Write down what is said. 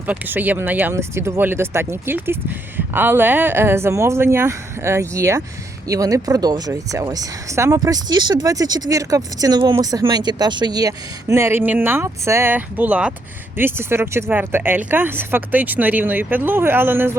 Поки що є в наявності доволі достатня кількість, але замовлення є і вони продовжуються. Ось. Саме простіше 24-ка в ціновому сегменті, та, що є не ремінна, це Булат 244 Елька з фактично рівною підлогою, але не